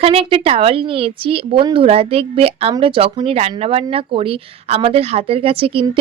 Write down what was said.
এখানে একটা টাওয়াল নিয়েছি। বন্ধুরা দেখবে আমরা যখনই রান্নাবান্না করি আমাদের হাতের কাছে কিন্তু